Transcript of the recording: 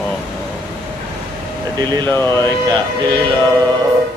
ఢిల్లీలో, ఇంకా ఢిల్లీలో.